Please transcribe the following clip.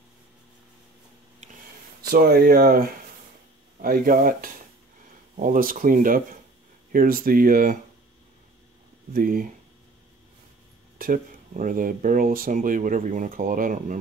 So I got all this cleaned up. Here's the tip, or the barrel assembly, whatever you want to call it. I don't remember.